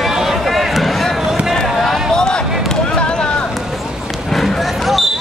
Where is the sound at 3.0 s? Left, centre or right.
Centre.